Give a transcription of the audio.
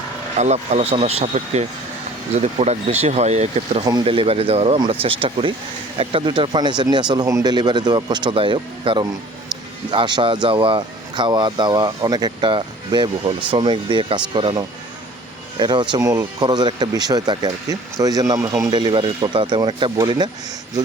আলাপ আলোচনার সাপেক্ষে যদি প্রোডাক্ট বেশি হয়, এক্ষেত্রে হোম ডেলিভারি দেওয়ারও আমরা চেষ্টা করি। একটা দুইটার ফার্নিচার নিয়ে আসলে হোম ডেলিভারি দেওয়া কষ্টদায়ক, কারণ আসা যাওয়া খাওয়া দাওয়া অনেক একটা ব্যয়বহুল, শ্রমিক দিয়ে কাজ করানো, এটা হচ্ছে মূল খরচের একটা বিষয় থাকে আর কি। তো এই জন্য আমরা হোম ডেলিভারির কথা তেমন একটা বলি না। যদি।